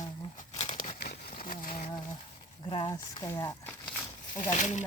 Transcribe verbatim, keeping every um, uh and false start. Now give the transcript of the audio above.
Mga grass. Kaya ang gagawin.